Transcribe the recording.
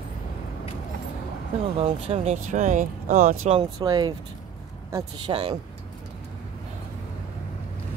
Billabong 73. Oh, it's long sleeved. That's a shame.